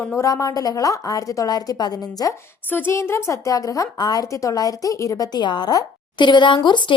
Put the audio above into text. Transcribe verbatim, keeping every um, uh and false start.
തൊണ്ണൂറാം ആണ്ട് ലഹള ആയിരത്തി തൊള്ളായിരത്തി പതിനഞ്ച്, ശുചീന്ദ്രം സത്യാഗ്രഹം ആയിരത്തി തൊള്ളായിരത്തി ഇരുപത്തിയാറ്, തിരുവിതാംകൂർ.